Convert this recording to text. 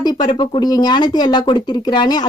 பரப்பக்கூடிய ஞானத்தை அல்லாஹ் கொடுத்திருக்கிறானே.